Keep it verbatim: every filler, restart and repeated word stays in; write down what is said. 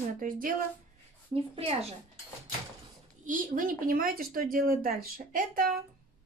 То есть дело не в пряже. И вы не понимаете, что делать дальше. Это